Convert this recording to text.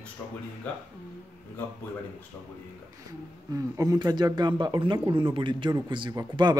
Kustrugglinga nga bo bali mu kustrugglinga. Omuntu ajja kugamba olunaku luno bulijjo lukuzibwa kuba.